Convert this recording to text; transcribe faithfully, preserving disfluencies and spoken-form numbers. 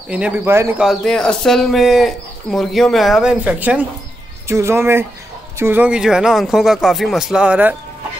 इन्हें भी बाहर निकालते हैं। असल में मुर्गियों में आया हुआ इन्फेक्शन, चूज़ों में, चूज़ों की जो है ना आंखों का काफ़ी मसला आ रहा है।